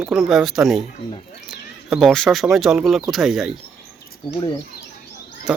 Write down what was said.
কোনো ব্যবস্থা নেই? না। বর্ষার সময় জলগুলো কোথায় যায়? পুকুরে। তো।